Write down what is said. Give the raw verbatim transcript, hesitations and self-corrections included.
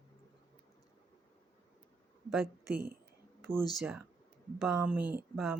భక్తి, పూజ, బామి.